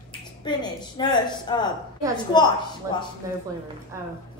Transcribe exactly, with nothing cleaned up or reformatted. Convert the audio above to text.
Spinach. No, it's uh, Yeah, squash. Squash. No flavor. Oh.